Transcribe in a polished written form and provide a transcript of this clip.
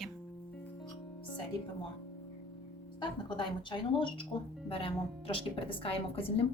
Все ліпимо. Так, накладаємо чайну ложечку, беремо, трошки притискаємо вказівним.